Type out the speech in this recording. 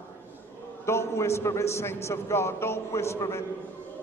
Don't whisper it, saints of God. Don't whisper it.